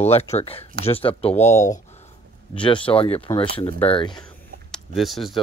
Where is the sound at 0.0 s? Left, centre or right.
Left.